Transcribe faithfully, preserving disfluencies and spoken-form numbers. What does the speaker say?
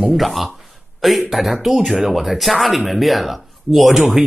猛涨，哎，大家都觉得我在家里面练了，我就可以。